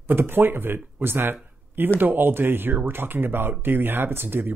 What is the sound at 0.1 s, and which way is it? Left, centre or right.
A man's voice, right.